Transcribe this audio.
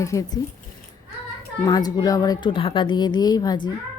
রেখেছি। মাছগুলো আবার একটু ঢাকা দিয়ে দিয়েই ভাজি।